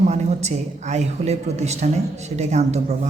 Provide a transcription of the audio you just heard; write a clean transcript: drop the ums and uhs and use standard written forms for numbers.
মানে হচ্ছে আয় হলে প্রতিষ্ঠানে সেটাকে আন্তঃপ্রবাহ।